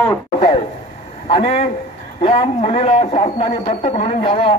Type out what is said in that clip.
आहे आणि या मुलीला शासनाने दत्तक म्हणून घ्यावा.